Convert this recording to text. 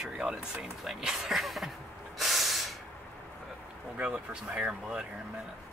Sure y'all didn't see anything either. But we'll go look for some hair and blood here in a minute.